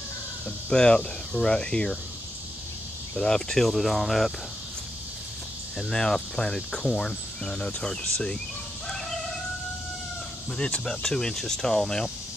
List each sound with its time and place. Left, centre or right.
0.7 s cricket: centre
3.2 s cricket: centre
3.6 s speech: centre
5.8 s cricket: centre
10.6 s cricket: centre